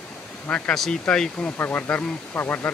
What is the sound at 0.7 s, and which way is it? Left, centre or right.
Speech, centre.